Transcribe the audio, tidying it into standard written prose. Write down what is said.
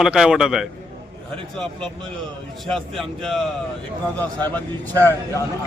मला काय वाटत आहे? हरेकचं आपलं आपलं इच्छा असते. आमच्या एकनाथ साहेबांची इच्छा आहे.